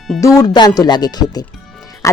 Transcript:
দুর্দান্ত লাগে খেতে। আর